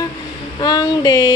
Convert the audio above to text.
Ang.